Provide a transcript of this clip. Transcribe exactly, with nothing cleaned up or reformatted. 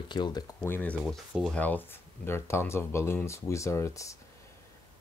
Kill the queen is with full health. There are tons of balloons, wizards.